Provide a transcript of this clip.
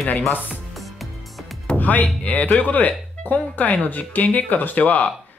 になります。はい、ということで、今回の実験結果としては、